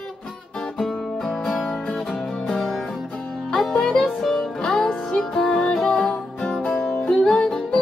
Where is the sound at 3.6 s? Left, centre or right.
Centre.